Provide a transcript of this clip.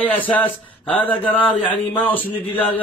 أساس؟ هذا قرار يعني ما أسند إلى.